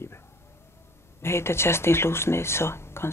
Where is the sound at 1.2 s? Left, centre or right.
Left.